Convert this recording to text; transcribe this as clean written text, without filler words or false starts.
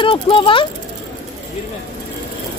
Oklava? 20.